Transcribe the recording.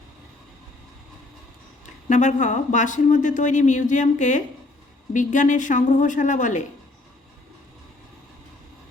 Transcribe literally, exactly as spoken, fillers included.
Number ঘ, বাঁশের মধ্যে তৈরি মিউজিয়ামকে বিজ্ঞানের সংগ্রহশালা বলে।